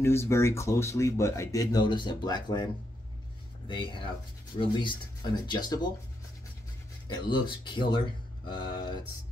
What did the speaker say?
News very closely, but I did notice that Blackland, they have released an adjustable. It looks killer. It's